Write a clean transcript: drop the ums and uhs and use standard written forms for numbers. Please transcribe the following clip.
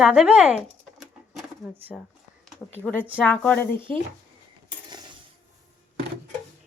চা দেবে? আচ্ছা, ও কি করে চা করে দেখি।